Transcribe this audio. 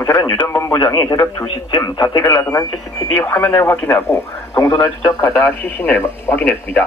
경찰은 유 전 본부장이 새벽 2시쯤 자택을 나서는 CCTV 화면을 확인하고 동선을 추적하다 시신을 확인했습니다.